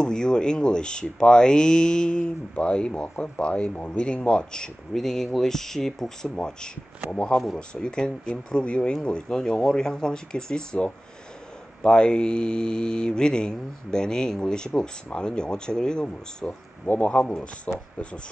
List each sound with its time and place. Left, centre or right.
0.0 s speech: centre
16.8 s speech: left